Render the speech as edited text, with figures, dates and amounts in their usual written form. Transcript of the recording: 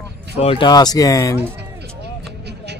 Full toss गेंद।